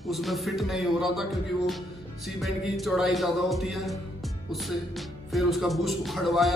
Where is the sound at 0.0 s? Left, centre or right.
Centre.